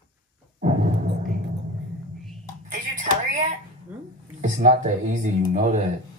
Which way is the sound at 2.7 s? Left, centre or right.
Right.